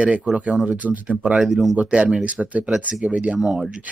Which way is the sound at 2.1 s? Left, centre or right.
Centre.